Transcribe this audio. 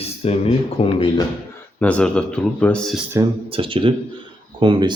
Sistemi kombi ilə nəzərdə tutulub və sistem çəkilib. Kombi.